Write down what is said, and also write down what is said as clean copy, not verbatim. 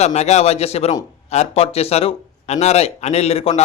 Mega వైద్య శిబిరం ఏర్పాటు చేశారు. ఎన్ఆర్ఐ అనిల్ నిరికొండ.